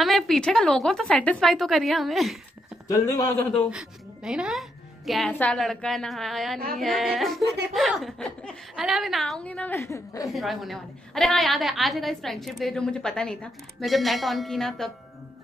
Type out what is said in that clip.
हमें पीछे का लोगो तो सेटिस्फाई तो करिए हमें। जल्दी वहां कर दो। नहीं ना, कैसा लड़का है, नहाया नहीं है। अरे अभी नहाऊंगी ना मैं, ड्रॉ होने वाले। अरे हाँ याद है, आज है guys friendship day, जो मुझे पता नहीं था। मैं जब नेट ऑन की ना तब।